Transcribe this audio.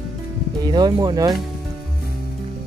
Nghỉ thôi, muộn rồi.